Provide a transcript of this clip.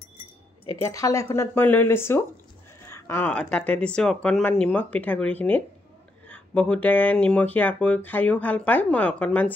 এতিয়া থাল এখনত মই লৈ লৈছোঁ, তাতে দিছোঁ অকণমান নিমখ পিঠাগুড়িখিনিত। বহুতে নিমখীয়াকৈ খায়ো ভাল পায়, মই অকণমান।